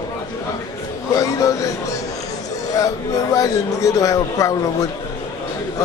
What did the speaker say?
Well, you know, Roger, they don't have a problem with.